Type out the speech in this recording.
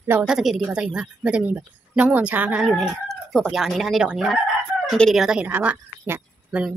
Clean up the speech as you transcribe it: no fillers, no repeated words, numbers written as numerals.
เราถ้าสังเกตดีๆเราจะเห็นว่ามันจะมีแบบน้องงวงช้างนะอยู่ในถั่วฝักยาวอันนี้นะคะในดอกอันนี้นะสังเกตดีๆเราจะเห็นนะคะว่าเนี่ยมัน